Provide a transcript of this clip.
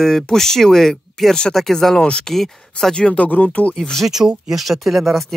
Puściły pierwsze takie zalążki, wsadziłem do gruntu i w życiu jeszcze tyle naraz nie